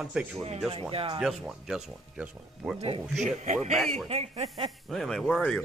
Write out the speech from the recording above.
One picture with me, just one, just one, just one, just one. Oh shit, we're backwards. Wait a minute, where are you?